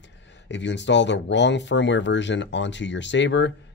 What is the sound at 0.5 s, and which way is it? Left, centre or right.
Speech, left.